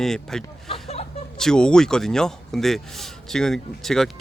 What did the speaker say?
지금 오고 있거든요. 근데 지금 제가